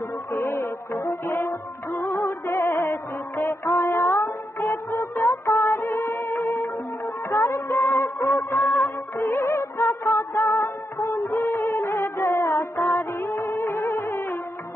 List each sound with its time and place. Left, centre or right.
0.3 s music: left
2.0 s music: left
2.8 s music: left
7.8 s music: left
11.1 s music: left
13.2 s music: left